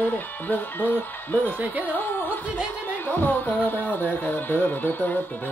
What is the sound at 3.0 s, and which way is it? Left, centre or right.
Speech, left.